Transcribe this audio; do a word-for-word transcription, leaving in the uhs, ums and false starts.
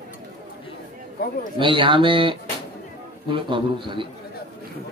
मैं यहाँ में Kaubru sari.